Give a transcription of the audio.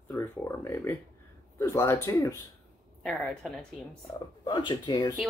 3 or 4 maybe. There's a lot of teams. There are a ton of teams. A bunch of teams. He